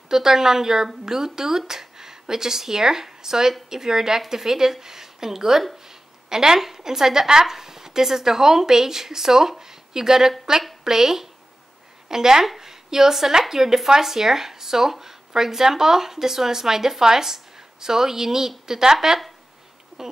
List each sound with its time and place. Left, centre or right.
0.1 s a woman's voice: centre